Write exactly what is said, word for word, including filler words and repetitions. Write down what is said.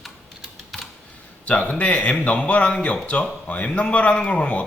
자, 근데 m number라는 게 없죠. 어, m number라는 걸 그러면.